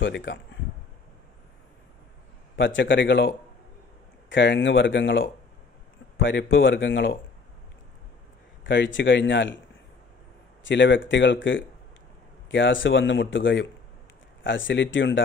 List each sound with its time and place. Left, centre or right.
0.0 s speech: left
2.5 s speech: left
8.6 s speech: left
10.6 s speech: left